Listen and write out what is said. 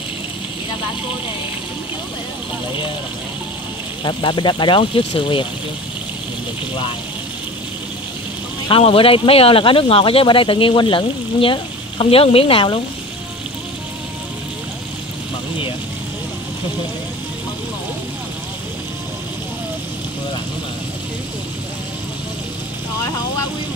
Vậy là bà cô này tính trước rồi đó. Bà đoán trước sự việc. Nhìn được tương lai. Không mà bữa đây mấy hôm là có nước ngọt chứ bữa đây tự nhiên quên lửng, không nhớ một miếng nào luôn. Mận gì vậy? Mận ngủ. Mưa lạnh mà. Rồi hôm qua nguyên.